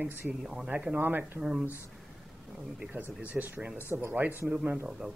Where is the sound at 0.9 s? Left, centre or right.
Right.